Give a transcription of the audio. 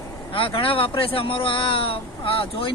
હા, ઘણા વાપરે છે. અમારો આ જોઈને.